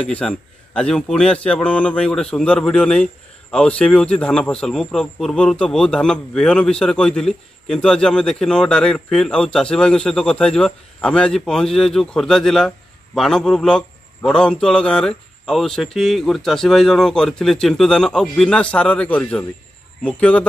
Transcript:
କିଷାନ। ଆଜି ମୁଁ ପୁଣି ଆସିଛି ଆପଣମାନଙ୍କ ପାଇଁ ଗୋଟେ ସୁନ୍ଦର ଭିଡ଼ିଓ ନେଇ, ଆଉ ସେ ବି ହେଉଛି ଧାନ ଫସଲ। ମୁଁ ପୂର୍ବରୁ ତ ବହୁତ ଧାନ ବିହନ ବିଷୟରେ କହିଥିଲି, କିନ୍ତୁ ଆଜି ଆମେ ଦେଖିନେବା ଡାଇରେକ୍ଟ ଫିଲ୍ଡ ଆଉ ଚାଷୀ ଭାଇଙ୍କ ସହିତ କଥା ହେଇଯିବା। ଆମେ ଆଜି ପହଞ୍ଚି ଯାଇଛୁ ଖୋର୍ଦ୍ଧା ଜିଲ୍ଲା ବାଣପୁର ବ୍ଲକ ବଡ଼ ଅନ୍ତୁଆଳ ଗାଁରେ, ଆଉ ସେଠି ଗୋଟେ ଚାଷୀ ଭାଇ ଜଣ କରିଥିଲେ ଚିଣ୍ଟୁ ଧାନ, ଆଉ ବିନା ସାରରେ କରିଛନ୍ତି। ମୁଖ୍ୟ କଥା।